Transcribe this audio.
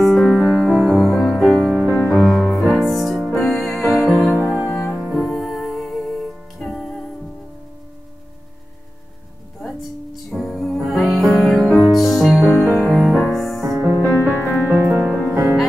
Cooling faster than I can. But do I hate what she is?